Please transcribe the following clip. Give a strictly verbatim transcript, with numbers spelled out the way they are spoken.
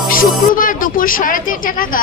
শুক্রবার দুপুর সাড়ে তিনটা নাগাদ।